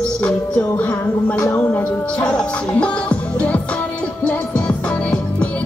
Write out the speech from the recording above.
또 한국말로 아주 철없이. Get started, let's get started.